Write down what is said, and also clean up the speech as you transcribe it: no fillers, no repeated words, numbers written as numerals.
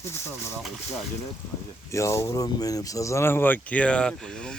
Bu taraflara. Acele etme acele. Yavrum benim sazana bak ya.